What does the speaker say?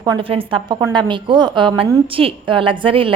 Friends, తప్పకుండా మీకు మంచి లగ్జరీ.